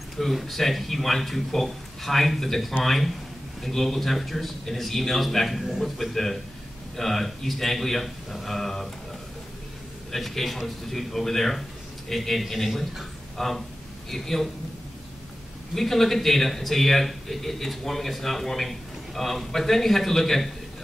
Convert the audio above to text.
Who said he wanted to, quote, hide the decline in global temperatures in his emails back and forth with the East Anglia Educational Institute over there in England. You know, we can look at data and say, yeah, it's warming, it's not warming. But then you have to look at